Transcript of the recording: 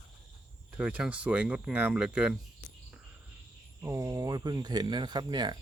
เธอช่างสวยงดงามเหลือเกิน โอ้ยเพิ่งเห็นนะครับเนี่ย